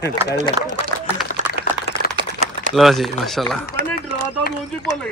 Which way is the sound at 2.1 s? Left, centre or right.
Right.